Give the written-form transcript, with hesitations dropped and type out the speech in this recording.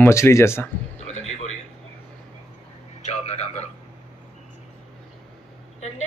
मछली जैसा। तुम्हें तकलीफ हो रही है? जाओ अपना काम करो।